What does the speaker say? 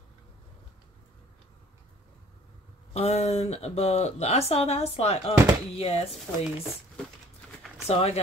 But I saw that, I was like, yes, please. So I got